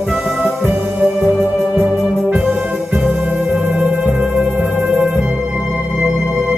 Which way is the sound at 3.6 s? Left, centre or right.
Right.